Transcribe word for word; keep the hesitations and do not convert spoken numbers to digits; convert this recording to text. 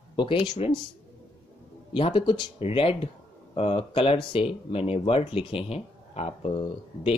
Okay students, यहाँ पे कुछ रेड कलर से मैंने वर्ड लिखे हैं, आप देख।